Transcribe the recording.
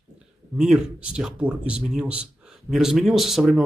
Мир с тех пор изменился. Мир изменился со времен.